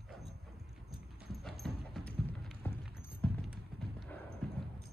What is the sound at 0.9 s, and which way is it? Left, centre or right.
Clip-clop, centre.